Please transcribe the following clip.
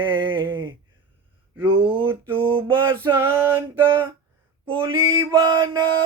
ઋતુ બસંત ફૂલી વન.